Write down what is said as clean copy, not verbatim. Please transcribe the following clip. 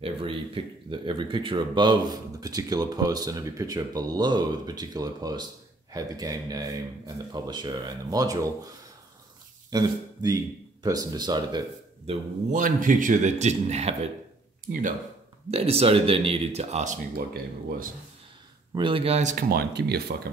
Every picture above the particular post and every picture below the particular post had the game name and the publisher and the module. And the person decided that the one picture that didn't have it, you know, they decided they needed to ask me what game it was. Really, guys? Come on, give me a fucking